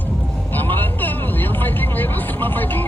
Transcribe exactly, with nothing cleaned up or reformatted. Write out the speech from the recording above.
అమరంటే real fighting వేరు, cinema fighting.